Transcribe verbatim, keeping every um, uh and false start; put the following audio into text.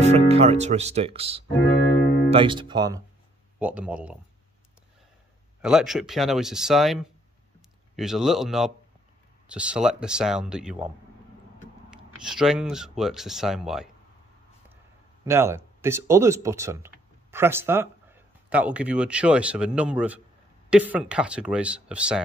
Different characteristics based upon what they're modelled on. Electric piano is the same. Use a little knob to select the sound that you want. Strings works the same way. Now then, this others button, press that, that will give you a choice of a number of different categories of sound.